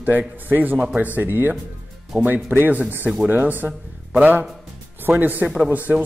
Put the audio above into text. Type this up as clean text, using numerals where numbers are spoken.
Tech fez uma parceria com uma empresa de segurança para fornecer para você um